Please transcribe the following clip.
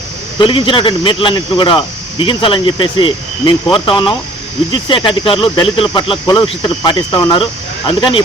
తొలగించినటువంటి మీటర్లన్నింటిని కూడా బిగించాలని చెప్పేసి మేము కోరుతా ఉన్నాం. విద్యుత్ శాఖ అధికారులు దళితుల పట్ల కుల వివక్షతను పాటిస్తూ ఉన్నారు. అందుకని.